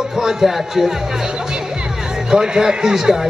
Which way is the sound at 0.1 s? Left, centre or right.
Centre.